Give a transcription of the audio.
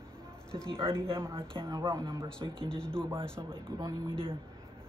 Because he already had my account and route number, so he can just do it by himself. Like, you don't need me there.